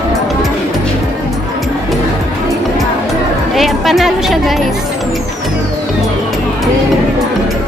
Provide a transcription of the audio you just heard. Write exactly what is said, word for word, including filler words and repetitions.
Eh, panalo siya, guys.